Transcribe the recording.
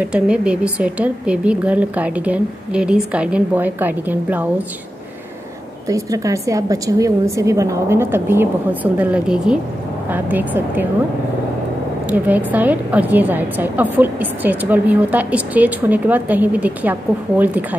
Sweater में baby sweater, baby girl cardigan, ladies cardigan, boy cardigan, blouse. तो इस प्रकार से आप बचे हुए ऊन से भी बनाओगे ना तब भी ये बहुत सुंदर लगेगी। आप देख सकते हो ये बैक साइड और ये राइट साइड, और फुल स्ट्रेचेबल भी होता है। स्ट्रेच होने के बाद कहीं भी देखिए आपको होल दिखाई।